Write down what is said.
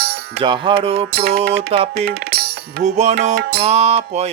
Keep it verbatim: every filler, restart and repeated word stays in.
যাহার প্রতাপে ভুবন কাঁপয়।